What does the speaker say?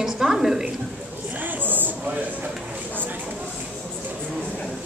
Bond movie. Yes.